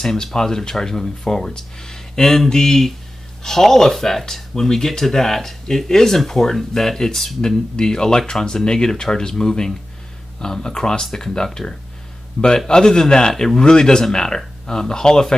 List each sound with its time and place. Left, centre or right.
0.0 s speech: centre